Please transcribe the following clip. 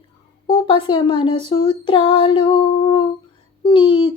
ఉపశమన సూత్రాలు నీ.